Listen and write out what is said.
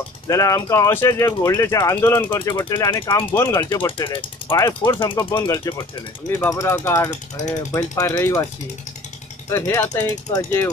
जाल्यार आमकां अशेंच एक व्हडलेशें आंदोलन करचें पडटलें आनी काम बंद घालचें पडटलें, बाय फोर्स आमकां बंद घालचें पडटलें. मी बाबुराव गाड, बैलपार रहिवासी. तर हे आता एक जे.